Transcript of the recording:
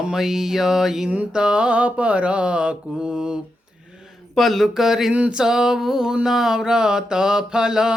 రామయ్య ఇంత పరాకు. పలుకరించావు నా వ్రాత ఫల.